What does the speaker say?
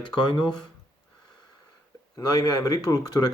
Litecoinów. No i miałem Ripple, które